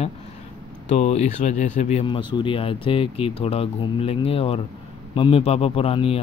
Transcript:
तो इस वजह से भी हम मसूरी आए थे कि थोड़ा घूम लेंगे। और मम्मी पापा पुरानी।